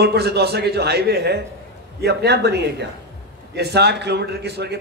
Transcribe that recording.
धौलपुर से दौसा की जो हाईवे है ये अपने आप बनी है क्या? ये 60 किलोमीटर की स्वर्गीय।